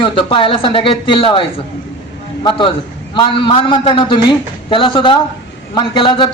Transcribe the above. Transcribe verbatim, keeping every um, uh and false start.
होतं. पायाला संध्याकाळी तेल लावायचं, महत्वाचं. मान मान म्हणताय ना तुम्ही, त्याला सुद्धा मणक्याला जर.